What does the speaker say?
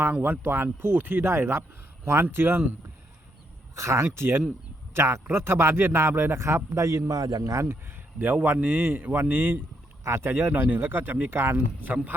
างวันตวานผู้ที่ได้รับฮวานเจือง ขางเจียนจากรัฐบาลเวียดนามเลยนะครับ ได้ยินมาอย่างนั้น เดี๋ยววันนี้อาจจะเยอะหน่อยหนึ่งแล้วก็จะมีการสัมภาษณ์